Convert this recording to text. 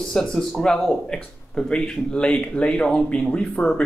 This gravel excavation lake later on being refurbished.